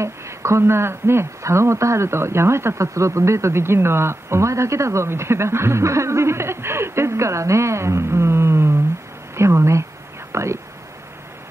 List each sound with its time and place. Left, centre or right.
0.0 s speech: right
10.3 s whispering: right